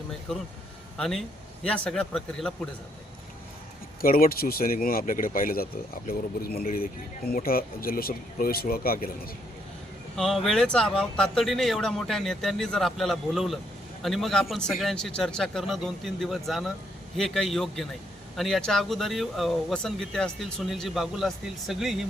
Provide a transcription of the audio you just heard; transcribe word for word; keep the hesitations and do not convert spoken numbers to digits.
करून आणि या सगळ्या प्रक्रियेला पुढे जात आहे. कडवट शिवसैनिक म्हणून आपल्याकडे पाहिलं जातं, आपल्याबरोबर बरीच मंडळी देखील. खूप मोठा जल्लोषात प्रवेश सोहळा का केला नसेल? अ, वेळेचा अभाव. तातडीने एवढ्या मोठ्या नेत्यांनी जर आपल्याला बोलवलं आणि मग आपण सगळ्यांशी चर्चा करणं, दोन तीन दिवस जाणं हे काही योग्य नाही. आणि याच्या अगोदरही अ, वसंत गीते असतील, सुनीलजी बागुल असतील, सगळी ही.